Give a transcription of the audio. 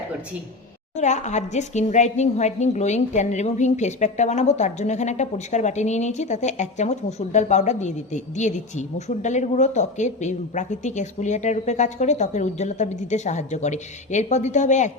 করছি। বন্ধুরা, আজ যে skin brightening, whitening, glowing, tan removing face প্যাকটা বানাবো তার জন্য এখানে একটা পরিষ্কার বাটি নিয়ে নিয়েছি। তাতে 1 চামচ মুসুর ডাল পাউডার দিয়ে দিচ্ছি। মুসুর ডালের গুঁড়ো ত্বকের প্রাকৃতিক এক্সফোলিয়েটার রূপে কাজ করে, ত্বকের উজ্জ্বলতা বৃদ্ধিতে সাহায্য করে। এরপর দিতে হবে 1